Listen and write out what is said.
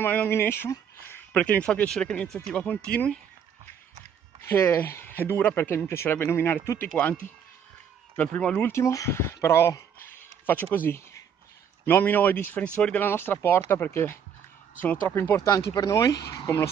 Le nomination perché mi fa piacere che l'iniziativa continui e è dura perché mi piacerebbe nominare tutti quanti dal primo all'ultimo, però faccio così, nomino i difensori della nostra porta perché sono troppo importanti per noi, come lo